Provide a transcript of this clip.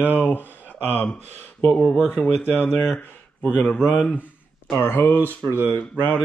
Know what we're working with down there. We're going to run our hose for the routing.